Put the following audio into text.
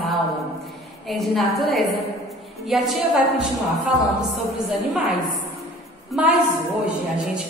Aula é de natureza e a tia vai continuar falando sobre os animais. Mas hoje a gente